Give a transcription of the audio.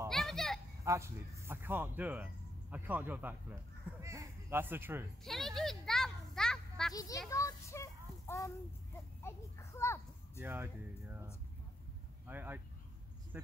Let me do it. Actually, I can't do it. I can't do a backflip. That's the truth. Can you do that backflip? Did you go to any club? Yeah, I do, yeah. I